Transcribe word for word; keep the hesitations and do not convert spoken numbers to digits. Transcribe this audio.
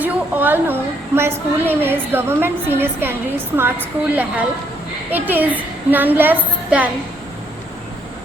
You all know my school name is Government Senior Secondary Smart School Lehal. It is none less than.